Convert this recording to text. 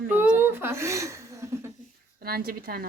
Zaten. Ben anca bir tane.